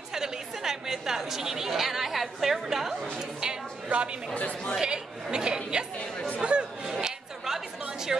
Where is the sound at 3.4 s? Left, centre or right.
Right.